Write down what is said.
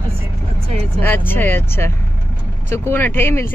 अच्छा है, अच्छा। अच्छा है, अच्छा। सुकून अठे ही मिल।